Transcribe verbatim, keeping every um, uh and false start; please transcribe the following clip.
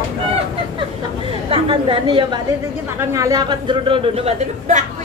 Tak kandhani ya Mbak Titi iki tak kon ngalih aku jrodol dono Mbak Titi.